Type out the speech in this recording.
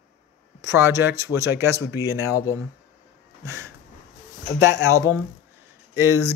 project, which I guess would be an album, that album is